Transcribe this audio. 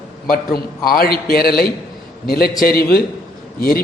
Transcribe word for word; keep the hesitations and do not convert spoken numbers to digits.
மற்றும் ஆழிப்பேரலை, நிலச்சரிவு, எரி.